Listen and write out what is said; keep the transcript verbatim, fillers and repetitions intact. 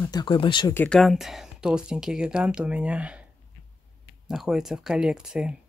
Вот такой большой гигант, толстенький гигант у меня находится в коллекции.